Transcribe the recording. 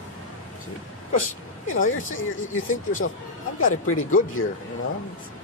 Because, you think to yourself, "I've got it pretty good here."